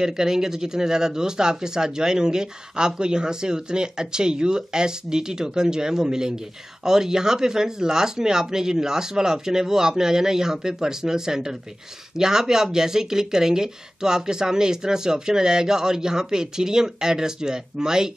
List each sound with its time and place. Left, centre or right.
0.0 s speech: centre